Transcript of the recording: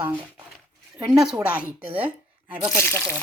வாங்க, எண்ணெய் சூடாகிட்டுது. நான் இப்போ பொரிக்க போகிறேன்.